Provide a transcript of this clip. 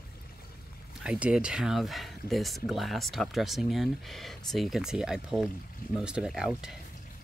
I did have this glass top dressing in, so you can see I pulled most of it out.